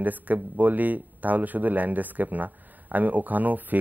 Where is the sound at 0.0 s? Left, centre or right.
Right.